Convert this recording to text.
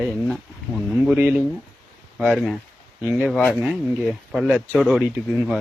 என்ன ஒன்றும் புரியலைங்க. பாருங்க, நீங்களே பாருங்க, இங்கே பல்லு அச்சோடு ஓடிட்டு இருக்குதுன்னு.